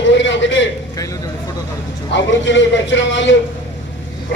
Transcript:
కోరిన ఒకటే, అభివృద్ధిలోకి వచ్చిన వాళ్ళు.